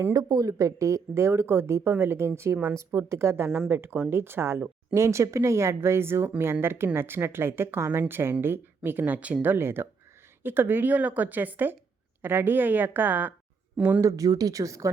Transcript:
రెండు పూలు పెట్టి దేవుడికో దీపం వెలిగించి మనస్ఫూర్తిగా దండం పెట్టుకోండి చాలు. నేను చెప్పిన ఈ అడ్వైజు మీ అందరికీ నచ్చినట్లయితే కామెంట్ చేయండి, మీకు నచ్చిందో లేదో. ఇక వీడియోలోకి వచ్చేస్తే రెడీ అయ్యాక ముందు డ్యూటీ చూసుకొని.